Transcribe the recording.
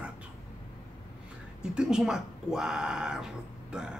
E temos uma quarta